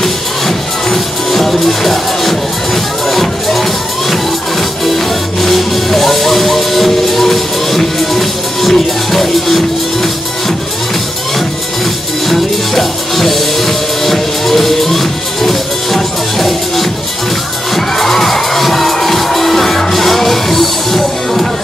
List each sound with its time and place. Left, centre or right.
0.0 s music: centre
4.8 s music: centre
12.3 s music: centre